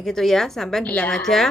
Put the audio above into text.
Gitu ya, sampean bilang aja.